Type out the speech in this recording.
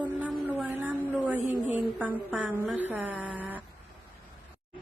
ร่ำรวยร่ำรวยเฮงเฮงปังปังนะคะ